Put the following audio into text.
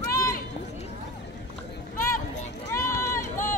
Right. Left. Right. Left.